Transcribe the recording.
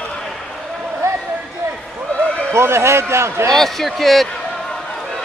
Pull the head down, Jay. Posture, kid.